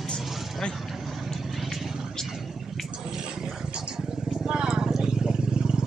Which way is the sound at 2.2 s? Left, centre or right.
Centre.